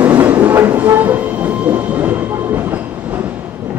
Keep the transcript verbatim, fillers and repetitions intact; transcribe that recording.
(no speech)